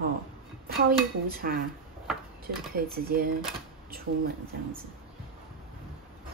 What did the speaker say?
哦，泡一壶茶就可以直接出门这样子。